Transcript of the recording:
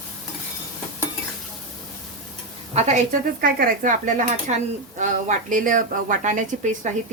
आता याच्यातच काय करायचं, आपल्याला हा छान वाटलेलं वाटाण्याची पेस्ट आहे ती.